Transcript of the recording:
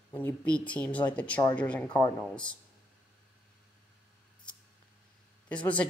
when you beat teams like the Chargers and Cardinals. This was a